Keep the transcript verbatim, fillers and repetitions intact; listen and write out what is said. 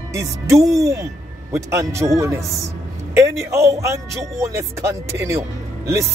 Is doomed with Andrew Holness. Anyhow Andrew Holness continue. Listen.